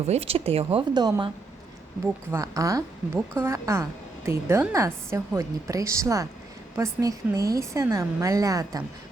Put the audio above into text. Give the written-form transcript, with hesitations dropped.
Вивчити його вдома. Буква А, буква А. Ти до нас сьогодні прийшла. Посміхнися нам, малятам.